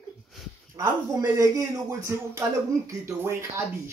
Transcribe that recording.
Akuvumelekile ukuthi uqale kumgido weklabishi.